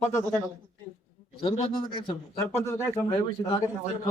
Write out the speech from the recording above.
सरपंचाचं काय संबंध? सरपंच काय संबंध?